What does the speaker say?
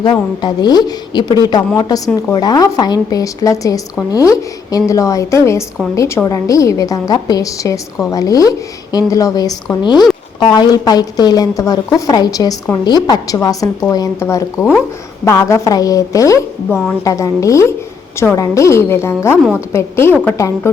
ఉంటుంది. ఇప్పుడు ఈ టమాటోస్ని కూడా ఫైన్ పేస్ట్లా చేసుకొని ఇందులో అయితే వేసుకోండి. చూడండి, ఈ విధంగా పేస్ట్ చేసుకోవాలి. ఇందులో వేసుకొని ఆయిల్ పైకి తేలేంత వరకు ఫ్రై చేసుకోండి. పచ్చివాసన పోయేంత వరకు బాగా ఫ్రై అయితే బాగుంటుందండి. చూడండి, ఈ విధంగా మూత పెట్టి ఒక 10 to